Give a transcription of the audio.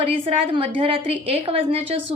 परिसरात मध्यरात्री 1 वाजण्याच्या.